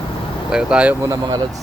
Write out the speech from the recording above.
Tayo-tayo muna, mga lods.